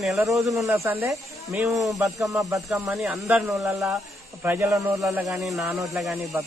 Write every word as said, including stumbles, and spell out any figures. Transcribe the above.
నెల రోజులు ఉన్న సందే మేము బతుకమ్మ బతుకమ్మ అని అందరి నోళ్ళల్లా, ప్రజల నోర్లల్లో కానీ నా నోట్ల కానీ.